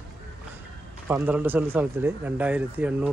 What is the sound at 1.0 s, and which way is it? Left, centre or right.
Speech, centre.